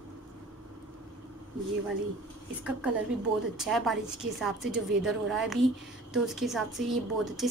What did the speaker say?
ये वाली, इसका कलर भी बहुत अच्छा है बारिश के हिसाब से, जो वेदर हो रहा है अभी तो उसके हिसाब से ये बहुत अच्छे।